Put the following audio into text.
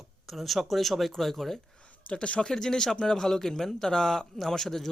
কারণ শখ করে সবাই ক্রয় করে। তো একটা শখের জিনিস আপনারা ভালো কিনবেন, তারা আমার সাথে।